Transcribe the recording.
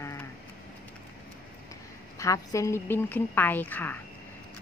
พับเส้นริบบิ้นขึ้นไปค่ะ